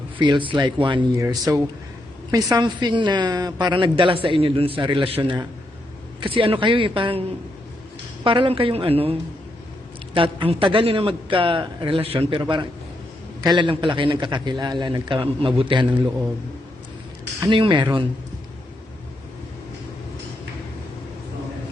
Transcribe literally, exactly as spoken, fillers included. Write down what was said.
Feels like one year. So, may something na parang nagdala sa inyo dun sa relasyon na kasi ano kayo eh, parang para lang kayong ano, dat, ang tagal niyo na magka-relasyon pero parang kailan lang pala kayo nagkakakilala, nagkamabutihan ng loob. Ano yung meron?